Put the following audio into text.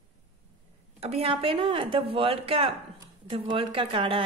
अब यहाँ पे ना the world का कार्ड।